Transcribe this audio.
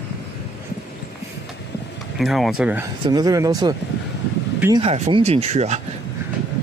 你看往这边，整个这边都是滨海风景区啊。